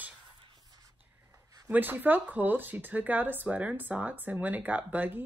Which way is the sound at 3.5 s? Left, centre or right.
Right.